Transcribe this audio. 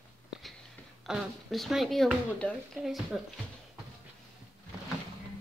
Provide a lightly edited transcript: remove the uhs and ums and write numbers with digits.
This might be a little dark, guys, but.